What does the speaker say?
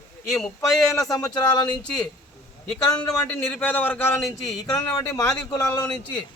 ఈ 30 ఏళ్ళ సంవత్సరాల నుంచి ఇక్కడ ఉన్నటువంటి నిరుపేద వర్గాల నుంచి, ఇక్కడ ఉన్నటువంటి మాది కులాల నుంచి.